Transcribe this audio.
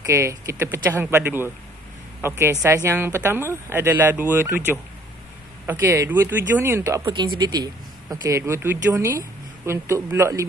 Okey, kita pecahkan kepada dua. Okey, saiz yang pertama adalah 27. Okey, 27 ni untuk apa King CDT? Okey, 27 ni untuk blok.